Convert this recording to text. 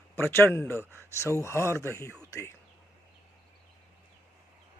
प्रचंड सौहार्दही होते.